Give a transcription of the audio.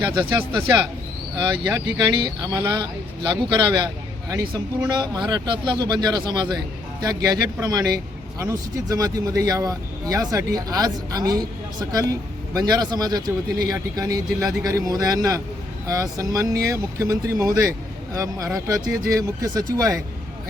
त्या जशाच तशा या ठिकाणी आम्हाला लागू कराव्या आणि संपूर्ण महाराष्ट्रातला जो बंजारा समाज आहे त्या गॅजेटप्रमाणे अनुसूचित जमातीमध्ये यावा, यासाठी आज आम्ही सकल बंजारा समाजाच्या वतीने या ठिकाणी जिल्हाधिकारी महोदयांना, सन्माननीय मुख्यमंत्री महोदय, महाराष्ट्राचे जे मुख्य सचिव आहे.